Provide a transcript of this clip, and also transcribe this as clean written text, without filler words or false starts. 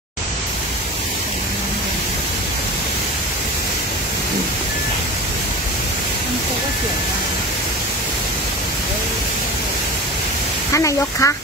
น้ำพุก็สวยงาม ท่านนายกคะ